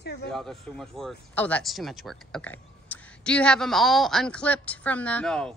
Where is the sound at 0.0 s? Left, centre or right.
Left.